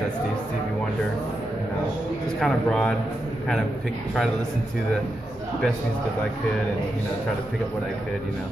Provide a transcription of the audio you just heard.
Stevie Wonder, you know, just kind of broad, kind of try to listen to the best music as I could, and, you know, try to pick up what I could, you know.